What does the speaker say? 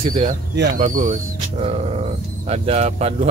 Gitu ya. Iya. Bagus. Ada paduan.